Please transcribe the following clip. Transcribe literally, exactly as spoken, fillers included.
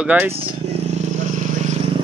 Guys.